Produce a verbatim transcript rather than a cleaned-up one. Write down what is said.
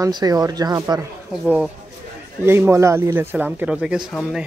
से और जहाँ पर वो यही मौला अली अलैहिस्सलाम के रोज़े के सामने।